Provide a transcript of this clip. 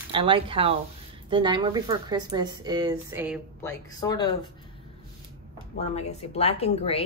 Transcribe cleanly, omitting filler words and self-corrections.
I like how The Nightmare Before Christmas is a like sort of, what am I gonna say, black and gray.